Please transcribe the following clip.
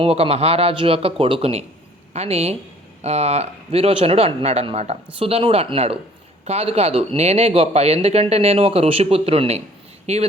ఒక మహారాజు యొక్క కొడుకుని అని విరోచనుడు అంటున్నాడు అనమాట. సుధనుడు అంటున్నాడు, కాదు కాదు, నేనే గొప్ప, ఎందుకంటే నేను ఒక ఋషిపుత్రుణ్ణి. ఈ